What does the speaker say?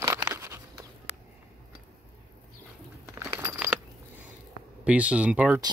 Pieces and parts.